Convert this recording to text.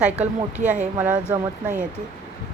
Cycle मोठी आहे, मला जमत नाही आहे ती.